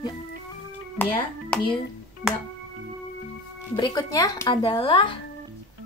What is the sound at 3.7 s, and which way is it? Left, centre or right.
Speech, centre.